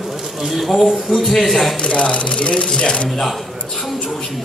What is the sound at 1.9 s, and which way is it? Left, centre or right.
Speech, left.